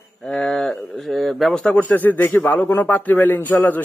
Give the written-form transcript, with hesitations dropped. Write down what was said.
ব্যবস্থা করতেছি, দেখি ভালো কোনো পাত্রী পাইলে ইনশাল্লাহ।